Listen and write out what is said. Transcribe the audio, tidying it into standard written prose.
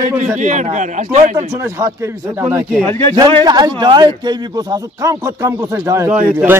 ٹوٹل چھُنہٕ اَسہِ 100 kV سۭتۍ اَندان کینٛہہ۔ ییٚلہِ کہِ اَسہِ 250 kV گوٚژھ آسُن، کم کھۄتہٕ کم گوٚژھ اَسہِ 250 kV آسُن۔